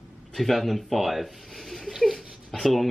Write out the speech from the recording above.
2005. That's all I'm